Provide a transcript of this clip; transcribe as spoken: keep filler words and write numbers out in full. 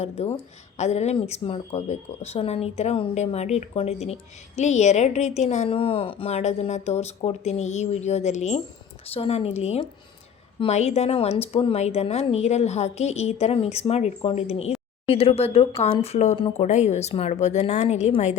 ಅದರಲ್ಲೇ ಮಿಕ್ಸ್ ಮಾಡ್ಕೋಬೇಕು. ಸೊ ನಾನು ಈ ಥರ ಉಂಡೆ ಮಾಡಿ ಇಟ್ಕೊಂಡಿದ್ದೀನಿ. ಇಲ್ಲಿ ಎರಡು ರೀತಿ ನಾನು ಮಾಡೋದನ್ನು ತೋರಿಸ್ಕೊಡ್ತೀನಿ ಈ ವಿಡಿಯೋದಲ್ಲಿ. ಸೊ ನಾನಿಲ್ಲಿ ಮೈದಾನ ಒಂದು ಸ್ಪೂನ್ ಮೈದಾನ ನೀರಲ್ಲಿ ಹಾಕಿ ಈ ಥರ ಮಿಕ್ಸ್ ಮಾಡಿ ಇಟ್ಕೊಂಡಿದ್ದೀನಿ. ಇದ್ರ ಬದಲು ಕಾರ್ನ್ಫ್ಲೋರ್ನು ಕೂಡ ಯೂಸ್ ಮಾಡ್ಬೋದು. ನಾನಿಲ್ಲಿ ಮೈದಾ.